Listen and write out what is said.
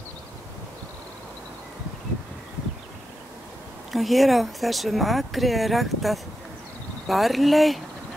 Og hér á þessum akri er ræktað barley.